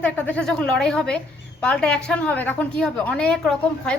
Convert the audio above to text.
একটা দেশে যখন লড়াই হবে, পাল্টা অ্যাকশন হবে, তখন কি হবে? অনেক রকম ক্ষয়।